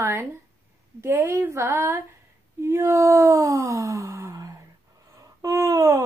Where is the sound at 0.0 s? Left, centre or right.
Right.